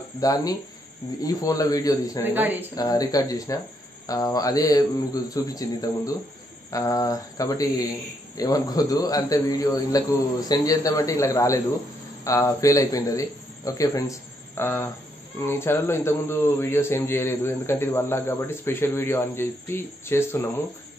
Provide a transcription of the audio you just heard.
దాన్ని ఈ ఫోన్లో వీడియో తీసిన, రికార్డ్ చేసిన, అదే మీకు చూపించింది ఇంతకుముందు. కాబట్టి ఏమనుకోవద్దు, అంతే వీడియో ఇళ్ళకు సెండ్ చేద్దామంటే ఇళ్ళకి రాలేదు, ఫెయిల్ అయిపోయింది అది. ఓకే ఫ్రెండ్స్, ఈ ఛానల్లో ఇంతకుముందు వీడియోస్ ఏం చేయలేదు, ఎందుకంటే ఇది 1 lakh కాబట్టి స్పెషల్ వీడియో అని చెప్పి చేస్తున్నాము.